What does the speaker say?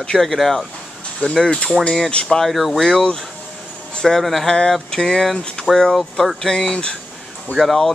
Check it out. The new 20-inch Spyder wheels, 7.5, 10s, 12, 13s. We got all